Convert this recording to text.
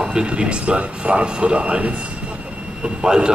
Betriebswerk Frankfurt 1 und Walter.